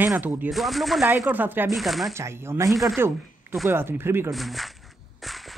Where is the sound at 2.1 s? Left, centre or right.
Right.